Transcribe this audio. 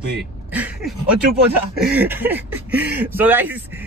और चुप हो जा। So guys.